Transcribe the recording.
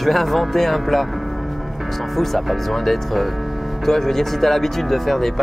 Je vais inventer un plat. On s'en fout, ça n'a pas besoin d'être... Toi, je veux dire, si tu as l'habitude de faire des